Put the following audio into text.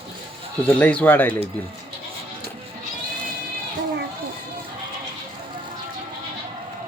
तुझं लईच वाढायलंय बिल.